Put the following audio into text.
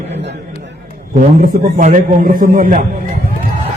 കോൺഗ്രസ് ഇപ്പൊ പഴയ കോൺഗ്രസ് ഒന്നുമല്ല.